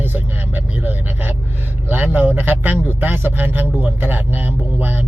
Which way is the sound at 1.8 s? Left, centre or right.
Right.